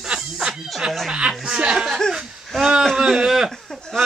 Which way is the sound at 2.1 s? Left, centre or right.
Centre.